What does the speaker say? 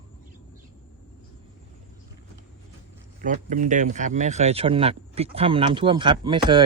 รถเดิมๆครับ ไม่เคยชนหนักพลิกคว่ำน้ำท่วมครับ ไม่เคย